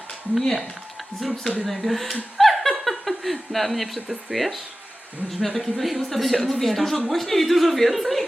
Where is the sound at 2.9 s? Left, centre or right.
Centre.